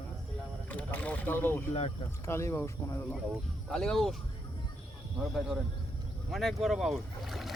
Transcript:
কালী বাউস মনে হয় দাদা। কালী বাবু ধর ভাই, ধরেন। অনেক বড় বাউস।